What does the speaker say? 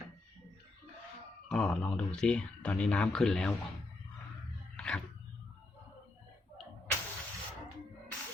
ก็ลองดูซิตอนนี้น้ำขึ้นแล้ว ครับ